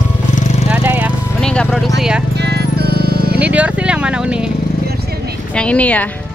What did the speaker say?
Nggak ada ya? Uni nggak produksi ya? Ini Diorsil yang mana Uni? Diorsil nih. Yang ini ya?